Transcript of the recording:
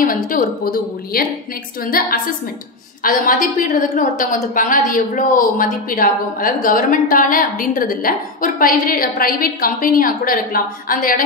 வந்துட்டு ஒரு பொது ஊழியர். நெக்ஸ்ட் வந்து அசஸ்மெண்ட், அதை மதிப்பீடுறதுக்குன்னு ஒருத்தவங்க வந்திருப்பாங்க. அது எவ்வளோ மதிப்பீடாகும், அதாவது கவர்மெண்டால அப்படின்றது இல்லை, ஒரு ப்ரைவேட் கம்பெனியாக கூட இருக்கலாம். அந்த இடம்.